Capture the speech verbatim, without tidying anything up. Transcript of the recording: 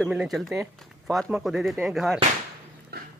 मिलने चलते हैं, फातिमा को दे देते हैं घर।